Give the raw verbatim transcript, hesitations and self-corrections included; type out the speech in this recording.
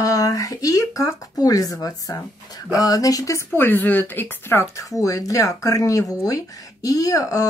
И как пользоваться? Да. Значит, используют экстракт хвои для корневой и